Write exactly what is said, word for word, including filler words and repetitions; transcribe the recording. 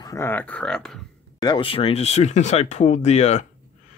Ah, crap. That was strange. As soon as I pulled the uh,